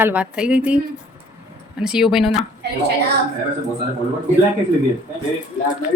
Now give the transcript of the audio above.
કાલ વાત થઈ ગઈ હતી અને શિવભાઈનો ના. ब्लैक कैसी लग रही है?